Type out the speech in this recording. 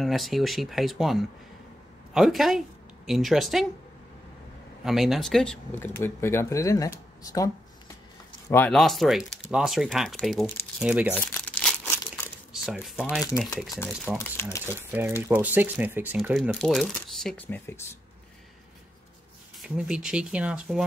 Unless he or she pays 1. Okay, interesting. I mean, that's good. We're going to put it in there. It's gone. Right, last three. Last three packs, people. Here we go. So 5 mythics in this box and a Teferi. Well, 6 mythics, including the foil. 6 mythics. Can we be cheeky and ask for one?